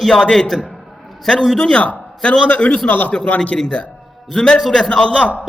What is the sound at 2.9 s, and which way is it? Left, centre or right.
Speech, left.